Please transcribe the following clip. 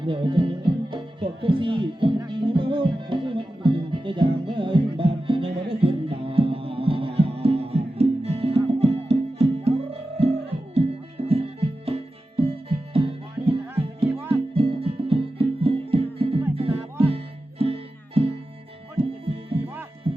เดี๋ยวจัง พวกแท็กซี่กำกี้ให้มาเว้า มันจะอย่างเมื่อขึ้นบ้าน ยังบ่ได้ขึ้นบ้าน บ่นี่ทางสิมีบ่ ไปหนาบ่ คนจะสีดีบ่